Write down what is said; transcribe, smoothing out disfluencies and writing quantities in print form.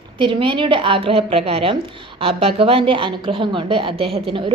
തിരുമേനിയുടെ ആഗ്രഹപ്രകാരം ആ ഭഗവാന്റെ അനുഗ്രഹം കൊണ്ട് അദ്ദേഹത്തിന് ഒരു